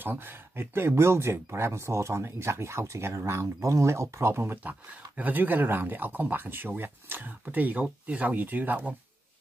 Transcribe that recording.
It will do, but I haven't thought on exactly how to get around. One little problem with that. If I do get around it, I'll come back and show you. But there you go. This is how you do that one.